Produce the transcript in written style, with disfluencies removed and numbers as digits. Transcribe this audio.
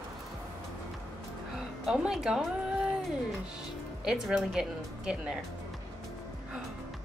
Oh my gosh. It's really getting there.